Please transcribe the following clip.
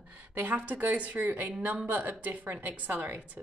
They have to go through a number of different accelerators.